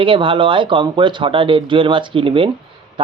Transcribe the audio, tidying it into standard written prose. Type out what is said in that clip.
থেকে ভালো হয় কম করে 6টা রেড জুয়েল মাছ কিনবেন।